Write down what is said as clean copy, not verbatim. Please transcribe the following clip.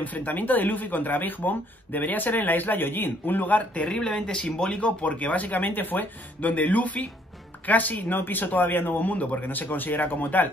Enfrentamiento de Luffy contra Big Mom debería ser en la isla Gyojin, un lugar terriblemente simbólico porque básicamente fue donde Luffy casi no pisó todavía Nuevo Mundo porque no se considera como tal.